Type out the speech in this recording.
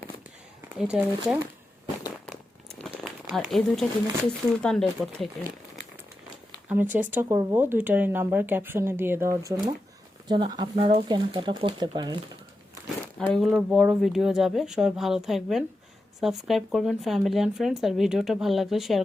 এটা আর এটা। আর এই দুইটা কিনেছি সুলতান ডেকোর থেকে। আমি চেষ্টা করব দুইটারই নাম্বার ক্যাপশনে দিয়ে দেওয়ার জন্য, যেন আপনারাও কেনাকাটা করতে পারেন। আর এগুলোর বড় ভিডিও যাবে। সবাই ভালো থাকবেন, সাবস্ক্রাইব করবেন family and friends, আর ভিডিওটা ভালো লাগলে শেয়ার।